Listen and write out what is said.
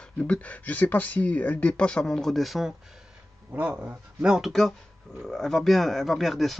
Le but, je sais pas si elle dépasse avant de redescendre. Voilà. Mais en tout cas, elle va bien redescendre.